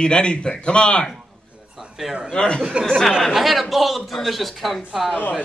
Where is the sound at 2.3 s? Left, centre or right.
Left.